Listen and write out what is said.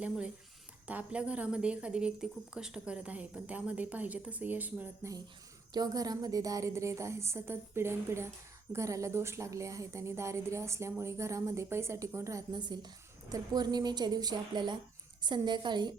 असल्यामुळे तर आपल्या घरामध्ये एखादी व्यक्ती खूप कष्ट करत आहे, पण त्यामध्ये पाहिजे तसं यश मिळत नाही किंवा घरामध्ये दारिद्र्य येत आहे, सतत पिढ्यानपिढ्या घराला दोष लागले आहेत आणि दारिद्र्य असल्यामुळे घरामध्ये पैसा टिकून राहत नसेल, तर पौर्णिमेच्या दिवशी आपल्याला संध्याकाळी.